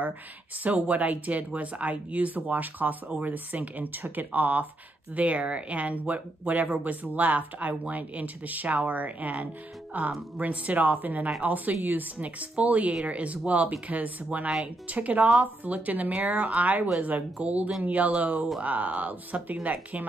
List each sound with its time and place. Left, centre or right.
0.7 s speech: right